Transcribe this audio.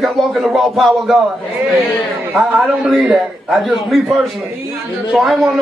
Can walk in the raw power of God. I don't believe that. I just, me personally. So I ain't want